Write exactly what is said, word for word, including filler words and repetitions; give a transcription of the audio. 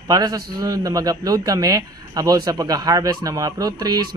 Para sa susunod na mag-upload kami about sa pag-harvest ng mga fruit trees.